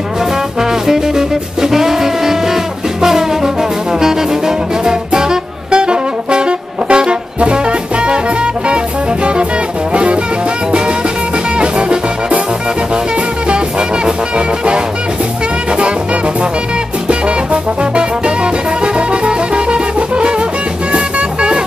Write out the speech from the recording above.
(no speech)